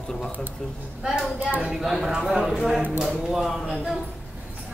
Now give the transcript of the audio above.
Terbakar terus. Baru udah. Yang di berapa cuma dua doang. Itu.